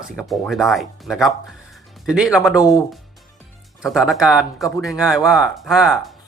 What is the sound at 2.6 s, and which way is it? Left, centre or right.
Speech, centre.